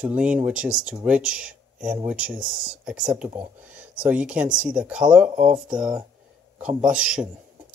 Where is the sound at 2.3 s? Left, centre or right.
Right.